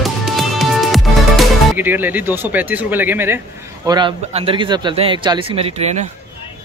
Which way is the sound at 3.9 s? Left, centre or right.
Centre.